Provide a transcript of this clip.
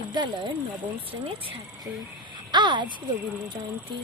বিদ্যালয়ের নবম শ্রেণীর ছাত্রী। আজ রবীন্দ্র জয়ন্তী।